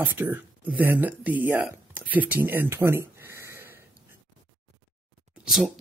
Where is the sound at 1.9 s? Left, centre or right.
Right.